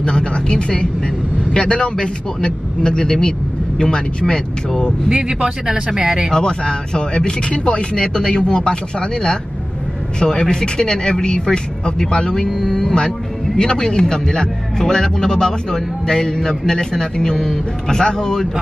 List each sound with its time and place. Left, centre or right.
0.0 s a sound: left
1.5 s a man's voice: left
5.1 s speech: right
6.3 s a man's voice: left
12.4 s speech: centre
13.6 s a man's voice: left
17.9 s a man's voice: left